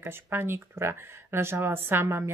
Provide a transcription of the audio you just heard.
Jakaś pani, która leżała sama,